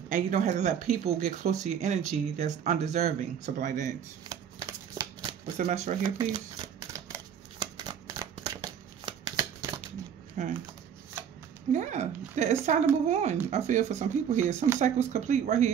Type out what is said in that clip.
And you don't have to let people get close to your energy that's undeserving. Something like that. What's the message right here, please? Okay. Yeah, it's time to move on. I feel for some people here. Some cycles complete right here.